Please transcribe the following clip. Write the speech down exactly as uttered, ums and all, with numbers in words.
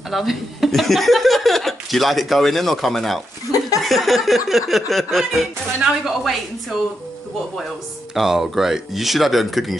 I love it. Do you like it going in or coming out? So now we've got to wait until the water boils. Oh, great. You should have your own cooking